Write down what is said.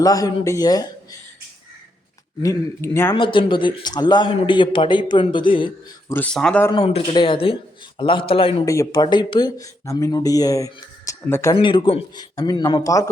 அல்லாஹினுடைய நியாமத் என்பது, அல்லாஹினுடைய படைப்பு என்பது ஒரு சாதாரண ஒன்று கிடையாது. அல்லாஹ் தஆலாவினுடைய படைப்பு நம்மினுடைய அந்த கண் இருக்கும், நம்ம பார்க்க.